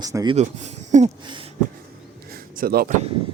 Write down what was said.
На відео. Це добре.